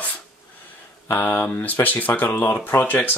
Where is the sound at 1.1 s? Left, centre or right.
Left.